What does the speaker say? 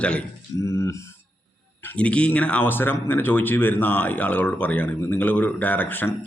വെച്ചാലേ എനിക്ക് ഇങ്ങനെ അവസരം ഇങ്ങനെ ചോദിച്ച് വരുന്ന ആളുകളോട് പറയുകയാണ്, നിങ്ങളൊരു ഡയറക്ഷൻ.